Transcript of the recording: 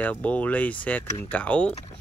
Bu ly xe cần cẩu.